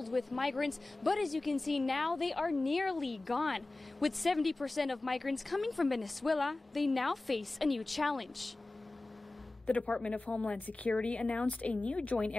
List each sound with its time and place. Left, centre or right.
0.0 s speech: centre
9.7 s a woman's voice: left